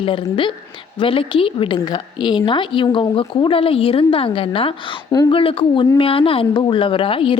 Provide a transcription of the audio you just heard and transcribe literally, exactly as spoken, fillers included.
இருந்து விலக்கி விடுங்க. ஏன்னா இவங்க உங்கள் கூடல இருந்தாங்கன்னா உங்களுக்கு உண்மையான அன்பு உள்ளவராக.